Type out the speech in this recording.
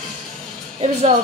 It was